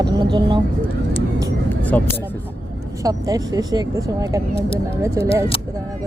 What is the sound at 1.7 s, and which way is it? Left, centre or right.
Vehicle, centre.